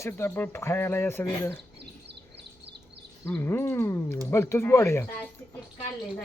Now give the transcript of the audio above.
सीताफळ खायला या सगळे. भलतंच गोड या. तिकीट काढले.